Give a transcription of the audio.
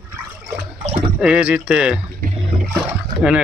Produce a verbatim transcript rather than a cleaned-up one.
એ રીતે એને.